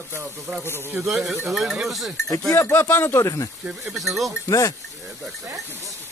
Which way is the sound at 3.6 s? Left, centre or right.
Centre.